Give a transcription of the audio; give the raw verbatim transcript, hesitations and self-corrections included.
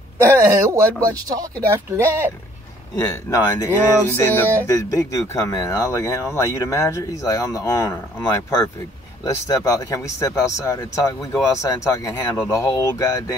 It wasn't much talking after that. Yeah, no, and, and, You know what I'm and then the, saying? this big dude come in, and I look at him, I'm like, you the manager? He's like, I'm the owner. I'm like, perfect. Let's step out. Can we step outside and talk? We go outside and talk and handle the whole goddamn.